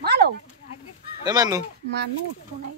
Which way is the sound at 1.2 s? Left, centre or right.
Centre.